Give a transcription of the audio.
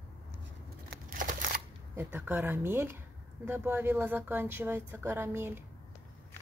Это карамель добавила, заканчивается карамель.